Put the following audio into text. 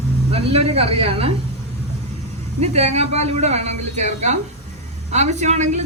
നല്ലൊരു കറിയാണ്. ഇനി തേങ്ങാപ്പാലൂടെ വേണമെങ്കിൽ ചേർക്കാം. ആവശ്യമാണെങ്കിൽ.